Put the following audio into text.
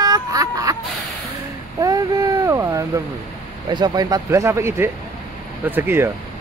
Aduh, mantep. Wis poin 14 apa iki, Dik? Rezeki ya?